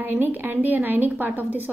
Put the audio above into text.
Ionic and the anionic part of the